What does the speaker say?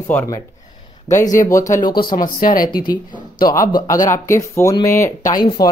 Format. Guys ये बहुत सारे लोगों को समस्या रहती थी, तो अब अगर आपके फ़ोन में टाइम